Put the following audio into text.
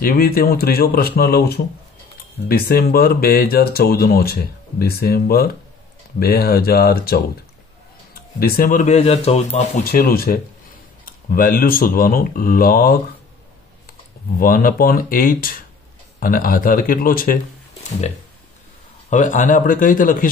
એવી રીતે હું ત્રીજો પ્રશ્ન લઉં છું. ડિસેમ્બર 2014નો છે. ડિસેમ્બર 2014. ડિસેમ્બર 2014માં પૂછેલું છે વેલ્યુ શોધવાનું log 1 upon 8 અને આધાર કેટલો છે? 2. હવે આને આપણે કઈ રીતે લખી?